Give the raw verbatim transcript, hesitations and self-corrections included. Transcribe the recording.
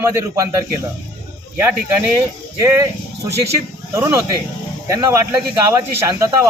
मध्ये रूपांतर केलं. या ठिकाणी जे सुशिक्षित तरुण होते, त्यांना वाटलं की गावाची शांतता.